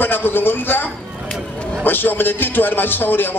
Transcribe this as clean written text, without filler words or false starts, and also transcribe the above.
Kwenda kuzungumza Mheshimiwa Mwenyekiti wa Halmashauri ya